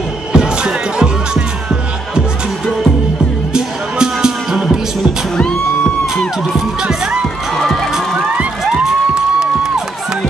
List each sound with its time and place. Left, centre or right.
0.3 s music: centre
3.5 s music: centre
7.5 s run: centre
8.6 s music: centre